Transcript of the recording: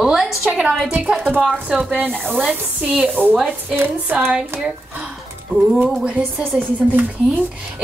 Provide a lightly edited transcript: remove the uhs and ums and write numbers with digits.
Let's check it out. I did cut the box open. Let's see what's inside here. Ooh, what is this? I see something pink.